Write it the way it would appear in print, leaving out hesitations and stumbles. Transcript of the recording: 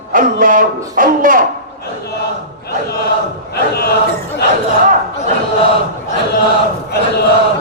আল্লাহ আল্লাহ।